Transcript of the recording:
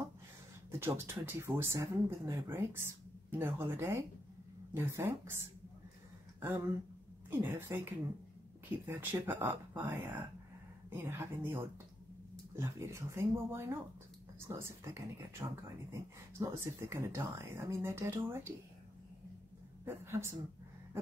The job's 24/7 with no breaks, no holiday, no thanks. You know, if they can keep their chipper up by, you know, having the odd lovely little thing, well, why not? It's not as if they're going to get drunk or anything. It's not as if they're going to die. I mean, they're dead already. Let them have some.